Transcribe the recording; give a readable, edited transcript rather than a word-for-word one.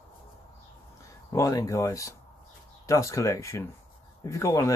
Right then guys, dust collection. If you've got one of